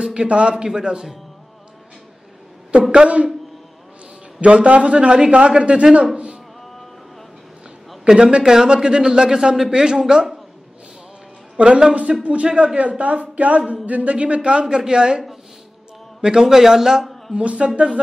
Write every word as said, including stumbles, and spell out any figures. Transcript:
इस किताब की वजह से। तो कल जो अल्ताफ़ हुसैन हाली कहा करते थे ना कि जब मैं क़यामत के दिन अल्लाह के सामने पेश होऊंगा और अल्लाह मुझसे पूछेगा कि अल्ताफ़ क्या ज़िंदगी में काम करके आए, मैं कहूँगा या अल्लाह मुसद्दस।